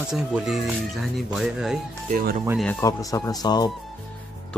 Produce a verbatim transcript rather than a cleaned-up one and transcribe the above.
चाहिँ भोलि जाने भयो है, त्यही भएर मैले यहाँ कपडा सपडा सब।